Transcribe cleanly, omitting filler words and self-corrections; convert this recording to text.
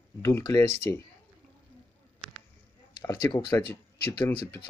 Дунклеостей. Артикул, кстати, 14500.